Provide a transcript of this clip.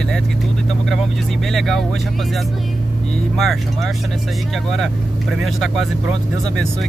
Elétrica e tudo. Então vou gravar um videozinho bem legal hoje, rapaziada. E marcha, marcha nessa aí que agora o Premião já tá quase pronto. Deus abençoe.